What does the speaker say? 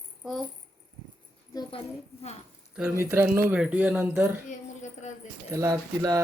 हो, झोप आली हा. तर मित्रांनो, भेटूया नंतर. हे मुलगा त्रास देतोय. त्याला तिला.